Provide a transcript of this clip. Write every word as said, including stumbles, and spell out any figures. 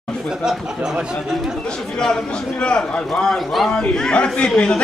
Deixa virar, deixa virar. Vai, vai, vai. Bora, Pipi, não.